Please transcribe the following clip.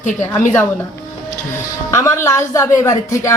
থেকে, আমি যাব না। আমার লাশ যাবে এ বাড়ির থেকে।